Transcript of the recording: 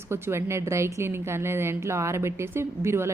తీసుకొచ్చి వెంటనే dry cleaning కానీ లేదా ఎండలో ఆరబెట్టేసి బీరువాలో.